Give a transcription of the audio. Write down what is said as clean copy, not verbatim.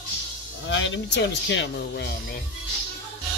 All right, let me turn this camera around, man.